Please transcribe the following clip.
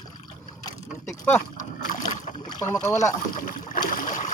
Muntik pa. Muntik pang makawala.